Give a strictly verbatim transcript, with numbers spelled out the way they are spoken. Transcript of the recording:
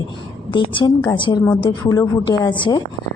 দেখছেন গাছের মধ্যে ফুলও ফুটে আছে।